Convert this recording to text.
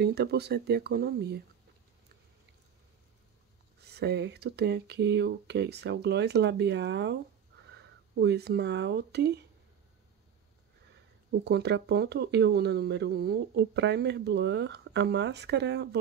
30% de economia. Certo? Tem aqui o que é isso? É o gloss labial, o esmalte, o contraponto e o una número 1, o primer blur, a máscara